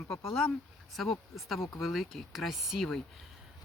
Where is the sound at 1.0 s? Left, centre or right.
Centre.